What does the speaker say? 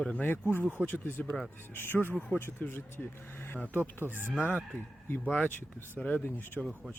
На яку ж ви хочете зібратися, що ж ви хочете в житті. Тобто знати і бачити всередині, що ви хочете.